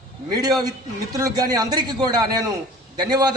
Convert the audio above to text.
Media మిత్రులకు కానీ అందరికీ కూడా నేను ధన్యవాదాలు.